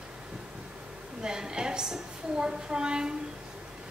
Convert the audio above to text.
Then f sub 4 prime.